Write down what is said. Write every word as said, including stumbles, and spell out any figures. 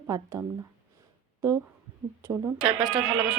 পারতাম না। তো চলুন, চার পাঁচটা থালা বাসন।